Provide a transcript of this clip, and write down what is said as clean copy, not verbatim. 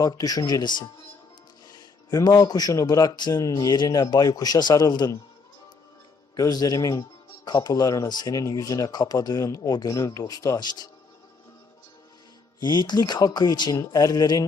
Düşüncelisin. Hüma kuşunu bıraktın, yerine baykuşa sarıldın. Gözlerimin kapılarını senin yüzüne kapadığın o gönül dostu açtı. Yiğitlik hakkı için erlerin.